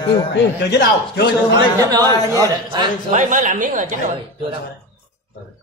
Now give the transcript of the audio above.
Chưa chết đâu, chưa chín rồi. Mới làm miếng rồi chín rồi. Chưa đâu.